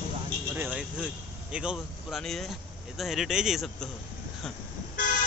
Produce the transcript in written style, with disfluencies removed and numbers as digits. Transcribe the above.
अरे भाई एक और पुरानी है, ये तो हेरिटेज है ये सब तो।